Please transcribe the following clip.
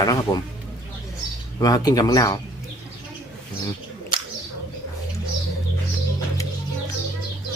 นะครับผม มากินกับมะนาว